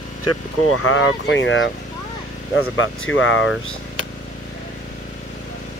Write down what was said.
Typical Ohio clean out. That was about 2 hours.